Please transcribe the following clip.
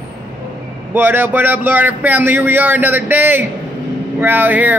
What up, Lowrider family? Here we are, another day. We're out here.